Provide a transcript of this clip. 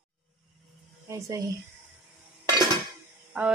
ऐसे ही। और।